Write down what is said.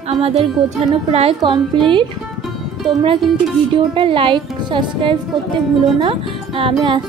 আমাদের গোছানো প্রায় কমপ্লিট। তোমরা কিন্তু ভিডিওটা লাইক সাবস্ক্রাইব করতে ভুলো না। আমি।